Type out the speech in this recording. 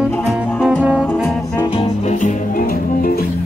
(no speech)